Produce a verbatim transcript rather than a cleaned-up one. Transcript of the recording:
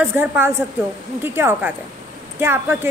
दस घर पाल सकते हो, उनकी क्या औकात है? क्या आपका?